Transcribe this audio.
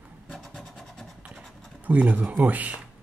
Πού είναι εδώ, όχι.